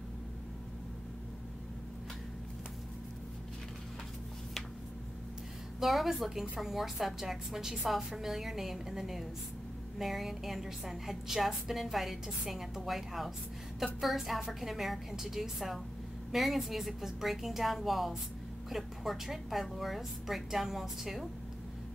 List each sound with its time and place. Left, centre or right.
5.8 s a woman's voice: centre